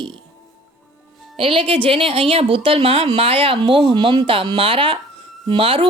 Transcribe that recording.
એટલે કે જેને અહીંયા ભૂતલમાં માયા, મોહ, મમતા, મારા, મારું.